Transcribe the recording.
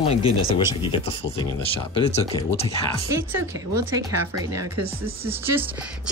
Oh my goodness, I wish I could get the full thing in the shop, but it's okay. We'll take half. It's okay. We'll take half right now because this is just